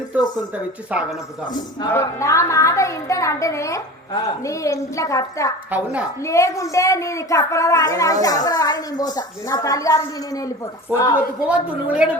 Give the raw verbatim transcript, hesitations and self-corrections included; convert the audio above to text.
ఎంతో కొంత ఇచ్చి సాగనపుతాను. నా మాట ఇంటనంటేనే నీ ఇంట్లో కత్త. అవునా? లేకుంటే నీది కప్పల వారి, నా చేపల వారి, నేను పోతా. నా తల్లిగారికి నేను వెళ్ళిపోతా. వద్దు వద్దు, పోవద్దు, నువ్వు లేని.